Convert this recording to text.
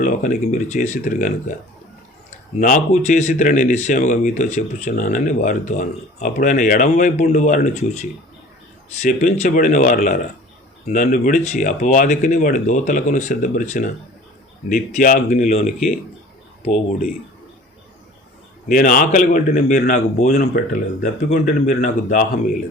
ఒకనికి మీరు చేసితిరి గనుక నాకు చేసితిరని నిశ్చయముగా మీతో చెప్పుచున్నానని వారితో అను. అప్పుడు ఆయన ఎడంవైపు ఉండి వారిని చూచి, శపించబడిన వారులారా, నన్ను విడిచి అపవాదికిని వాడి దూతలకును సిద్ధపరిచిన నిత్యాగ్నిలోనికి పోవుడి. నేను ఆకలి కొంటేనే మీరు నాకు భోజనం పెట్టలేదు, దప్పికొంటేనే మీరు నాకు దాహం వేయలేదు.